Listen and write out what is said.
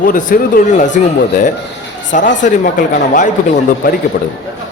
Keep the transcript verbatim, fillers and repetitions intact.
ஒரு சிறு தொழில் நசுங்கும் போது சராசரி மக்களுக்கான வாய்ப்புகள் வந்து பறிக்கப்படுது.